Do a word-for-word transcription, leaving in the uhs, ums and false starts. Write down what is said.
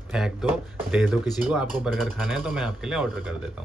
फेंक दो, दे दो किसी को। आपको बर्गर खाना है तो मैं आपके लिए ऑर्डर कर देता हूँ।